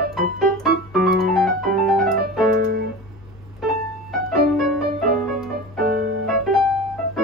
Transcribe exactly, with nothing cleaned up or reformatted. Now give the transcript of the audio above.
(no speech)